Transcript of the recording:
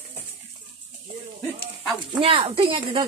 Nya utai nya.